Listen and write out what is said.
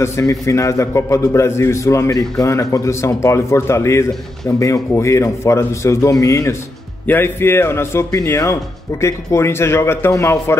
As semifinais da Copa do Brasil e Sul-Americana contra o São Paulo e Fortaleza também ocorreram fora dos seus domínios. E aí, Fiel, na sua opinião, por que que o Corinthians joga tão mal fora